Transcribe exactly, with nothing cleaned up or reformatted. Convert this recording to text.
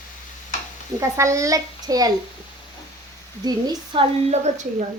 ఇంకా చల్లగా చేయాలి దీన్ని, చల్లగా చేయాలి.